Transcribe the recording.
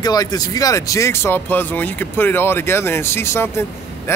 Like this, if you got a jigsaw puzzle and you can put it all together and see something,